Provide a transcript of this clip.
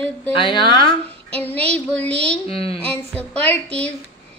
Ano? Enabling and supportive.